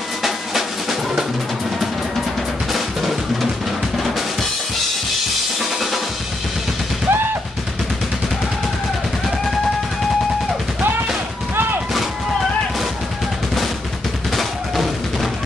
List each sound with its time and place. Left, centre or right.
0.2 s drum: centre
2.7 s drum: centre
7.1 s machine gun: right
14.3 s music: centre